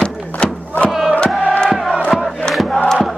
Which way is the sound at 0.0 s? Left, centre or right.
Left.